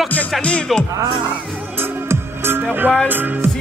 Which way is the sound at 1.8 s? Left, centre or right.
Right.